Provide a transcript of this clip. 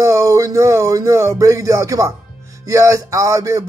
No, no, no. Break it down. Come on. Yes, I've been.